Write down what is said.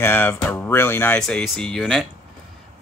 Have a really nice AC unit.